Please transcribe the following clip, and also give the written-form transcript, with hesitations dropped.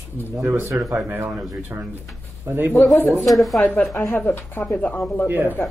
It was certified mail and it was returned. Unable Well, it wasn't certified, but I have a copy of the envelope where it got.